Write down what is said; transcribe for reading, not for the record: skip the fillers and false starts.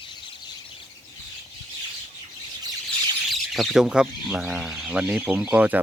ท่านผู้ชมครับมาวันนี้ผมก็จะ